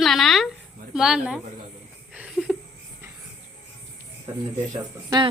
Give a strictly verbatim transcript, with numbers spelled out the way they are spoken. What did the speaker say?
నానా, బాగుందా? సరే, నేను టేస్ట్ చేస్తాను. ఆ.